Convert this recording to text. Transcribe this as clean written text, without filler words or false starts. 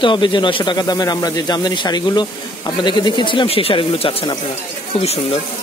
হবে যে 900 টাকা দামের আমরা যে জামদানি শাড়িগুলো আপনাদেরকে দেখিয়েছিলাম সেই শাড়িগুলো চাচ্ছেন আপনারা। খুবই সুন্দর।